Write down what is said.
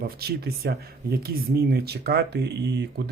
Вчитися, які зміни чекати і куди.